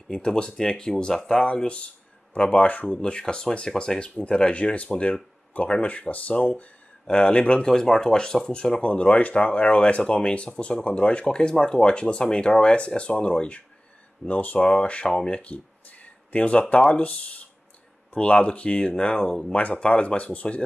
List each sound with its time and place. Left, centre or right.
0.1 s speech: centre; by 2.9 s left
2.9 s speech: centre